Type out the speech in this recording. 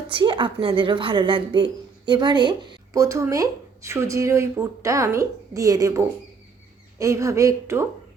আপনাদেরও ভালো লাগবে। এবারে প্রথমে সুজির ওই পুরটা আমি দিয়ে দেব। এইভাবে একটু।